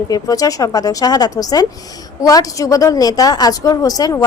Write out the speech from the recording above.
প্রচার সম্পাদক শাহাদাত হোসেন, ওয়ার্ড যুবদল নেতা আজগর হোসেন,